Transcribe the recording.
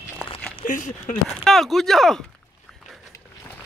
कूद जाओ।